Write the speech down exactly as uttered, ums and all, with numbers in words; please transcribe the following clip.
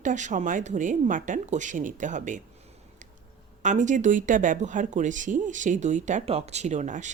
সময় ধরে মাটন কষিয়ে নিতে হবে। আমি যে দইটা ব্যবহার করেছি সেই দইটা টক ছিল না।